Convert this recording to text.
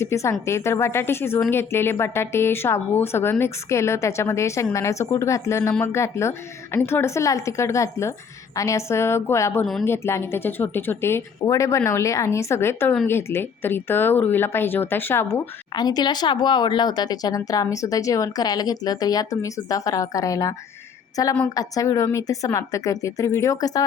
Recipe सांगते. तर बटाटे शिजवून घेतलेले, बटाटे शाबू सगळं मिक्स केलं, त्याच्यामध्ये शेंगदाण्याचं कूट घातलं, नमक घातलं आणि थोडंसं लाल तिखट घातलं आणि असं गोळा बनवून घेतला आणि त्याचे छोटे छोटे वडे बनवले आणि सगळे तळून घेतले. तर इथं उर्वीला पाहिजे होता शाबू आणि तिला शाबू आवडला होता. त्याच्यानंतर आम्ही सुद्धा जेवण करायला घेतलं. तर या तुम्ही सुद्धा फराळ करायला. चला मग आजचा व्हिडिओ मी इथे समाप्त करते. तर व्हिडिओ कसा